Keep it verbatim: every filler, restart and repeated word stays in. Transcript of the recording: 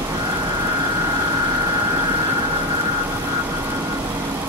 (no speech)